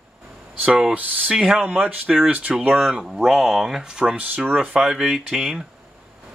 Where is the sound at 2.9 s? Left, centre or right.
Centre.